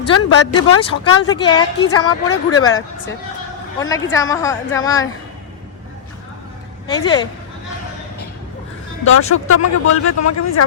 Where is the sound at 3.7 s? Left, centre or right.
Centre.